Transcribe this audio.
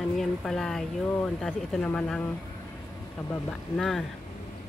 Yan pala yun. Tapos ito naman ang kababa na.